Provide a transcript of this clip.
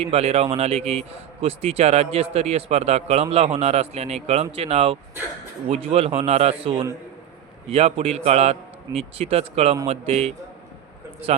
भालेराव म्हणाले की कुस्तीच्या राज्यस्तरीय स्पर्धा कळंबला होणार असल्याने कळंबचे नाव उज्ज्वल होणार असून यापुढील काळात निश्चितच कळंबमध्ये.